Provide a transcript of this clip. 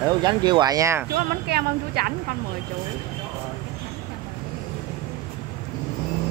Để Chánh kêu hoài nha. Chú ăn bánh kem không chú Chánh? Con mời chú.